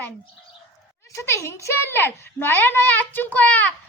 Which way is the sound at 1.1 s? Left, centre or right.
Left.